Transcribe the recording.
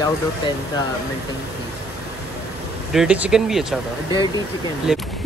Out of 10 था Milton cheese. Dirty chicken भी अच्छा था। Dirty chicken.